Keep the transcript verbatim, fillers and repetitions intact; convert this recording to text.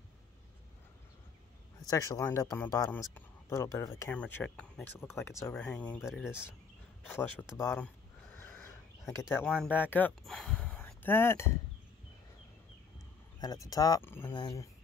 It's actually lined up on the bottom. It's a little bit of a camera trick. Makes it look like it's overhanging, but it is flush with the bottom. I get that line back up like that. That at the top, and then